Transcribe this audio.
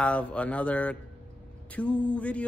Have another two videos.